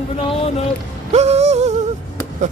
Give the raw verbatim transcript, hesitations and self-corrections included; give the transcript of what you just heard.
Moving on up.